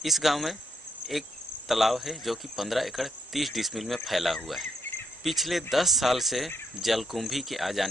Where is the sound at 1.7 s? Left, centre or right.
Centre.